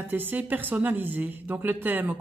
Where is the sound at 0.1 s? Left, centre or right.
Right.